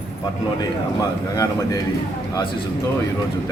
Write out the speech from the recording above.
పట్టణంలోని అమ్మ గంగానమ్మదేవి ఆశీస్సులతో ఈరోజు.